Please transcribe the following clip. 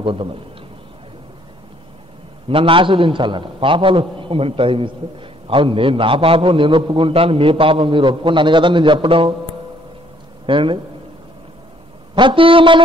కొంతమంది నన్ను ఆశీర్వదించాలట. పాపాలు ఒప్పుకోమని టైం ఇస్తే, అవును నేను నా పాపం నేను ఒప్పుకుంటాను, మీ పాపం మీరు ఒప్పుకుంటాను కదా నేను చెప్పడం. ఏండి, ప్రతి